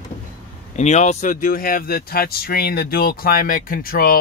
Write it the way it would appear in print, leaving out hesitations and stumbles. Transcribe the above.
And you also do have the touchscreen, the dual climate control.